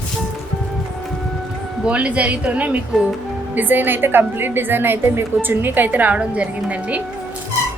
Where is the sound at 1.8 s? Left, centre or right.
Centre.